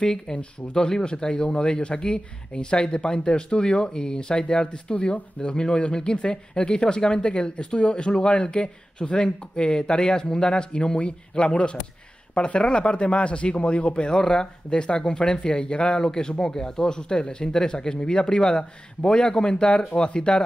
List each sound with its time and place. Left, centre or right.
0.0 s speech: left
14.1 s speech: left
16.0 s speech: left